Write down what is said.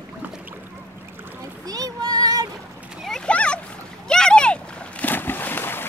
I see one. Here it comes. Get it!